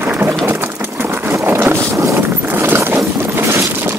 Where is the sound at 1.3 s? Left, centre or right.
Right.